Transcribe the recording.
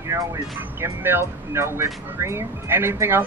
You know, with skim milk, no whipped cream. Anything else?